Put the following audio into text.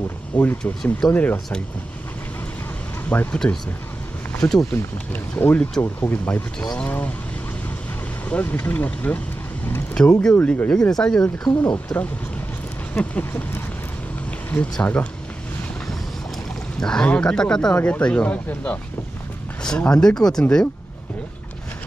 Oil rig 쪽으로 지금 떠내려가서 자기 거 많이 붙어 있어요. 저쪽으로 던지고 있어요. Oil rig 쪽으로 고기 많이 붙어 있어요. 아, 사이즈 괜찮은 것 같은데요? 겨우겨우 legal. 여기는 사이즈가 그렇게 큰 건 없더라고. 이게 작아. 아, 이거 까딱까딱 하겠다 이거. 된다. 안 될 것 같은데요? 그래요?